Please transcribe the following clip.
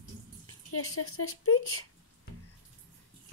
Jeszcze chcesz pić?